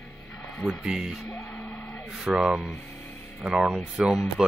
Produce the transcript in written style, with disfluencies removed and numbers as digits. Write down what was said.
would be from an Arnold film, but